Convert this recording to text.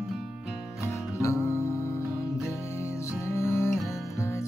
Long days and nights.